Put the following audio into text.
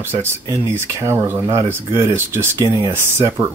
That's in these cameras are not as good as just getting a separate